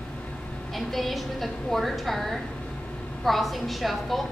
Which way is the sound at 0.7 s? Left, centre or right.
Centre.